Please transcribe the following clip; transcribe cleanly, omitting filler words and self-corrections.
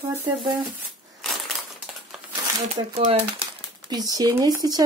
В АТБ. Вот такое печенье сейчас.